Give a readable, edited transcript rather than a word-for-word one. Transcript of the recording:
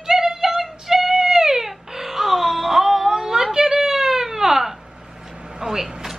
Get a Youngjae! Oh, look at him! Oh wait.